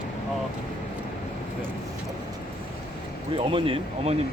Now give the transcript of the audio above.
네. 우리 어머님.